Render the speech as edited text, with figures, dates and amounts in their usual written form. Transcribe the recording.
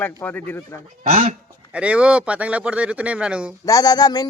లేకపోతే తిరుగుతున్నాను. అరే ఓ పతంగుల పొడితే తిరుగుతున్నాం రా నువ్వు. దా దా దా. మెయిన్.